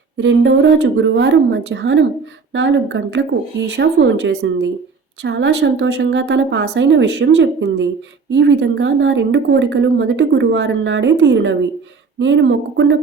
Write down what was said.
రెండవ రోజు గురువారం మధ్యాహ్నం 4 గంటలకు ఈషా ఫోన్ చేసింది. చాలా సంతోషంగా తన పాస్ అయిన విషయం చెప్పింది. ఈ విధంగా నా రెండు కోరికలు మొదటి గురువారం నాడే తీరినవి. నేను మొక్కుకున్న.